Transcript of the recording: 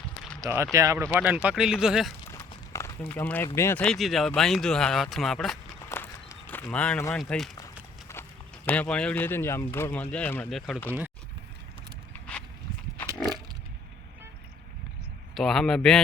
તો અત્યારે આપણે પાડાને પકડી લીધો છે, કેમ કે હમણાં એક બે થઈ હતી, હવે બાંધ્યો હાથમાં આપણે. માંડ માંડ થઈ. બે પણ એવડી હતી ને, આમ દોડમાં જાય, હમણાં દેખાડું તમને. તો સામે બે.